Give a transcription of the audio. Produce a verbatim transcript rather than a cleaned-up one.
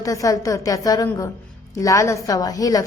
असाल तर त्याचा रंग लाल असावा हे लक्षात.